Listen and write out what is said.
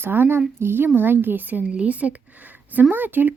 Оксана, її маленький син Лісик. Зима тільки.